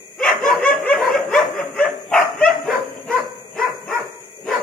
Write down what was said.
(no speech)